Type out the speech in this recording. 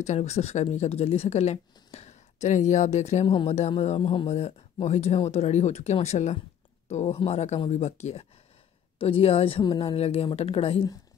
Channel को subscribe नहीं किया तो जल्दी से कर लें। चलें जी, आप देख रहे हैं मोहम्मद अहमद और मोहम्मद मोहित जो है वो तो रेडी हो चुके हैं माशाल्लाह। तो हमारा काम अभी बाकी है। तो जी आज हम बनाने लगे हैं मटन कढ़ाई।